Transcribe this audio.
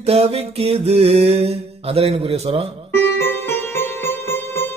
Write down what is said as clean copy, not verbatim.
தவிக்குது. அந்த லைனுக்குரிய ஸ்வரம்.